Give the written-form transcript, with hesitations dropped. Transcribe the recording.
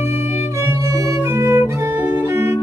(no speech)